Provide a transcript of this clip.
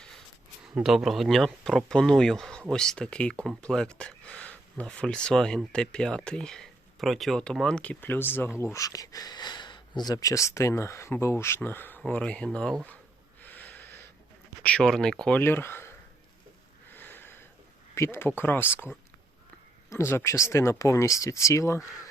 Доброго дня! Пропоную ось такий комплект на Volkswagen T5. Протиотуманки плюс заглушки. Запчастина беушна, оригінал. Чорний колір. Під покраску. Запчастина повністю ціла.